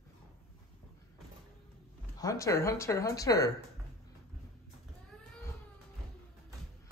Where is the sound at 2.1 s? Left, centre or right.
Centre.